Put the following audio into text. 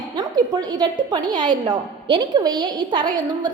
നമുക്കിപ്പോൾ ഇരട്ടി പണിയായല്ലോ. എനിക്ക് വയ്യ ഈ തറയൊന്നും.